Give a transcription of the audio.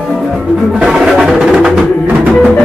(no speech)